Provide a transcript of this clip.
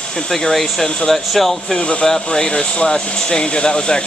configuration. So that shell tube evaporator slash exchanger, that was that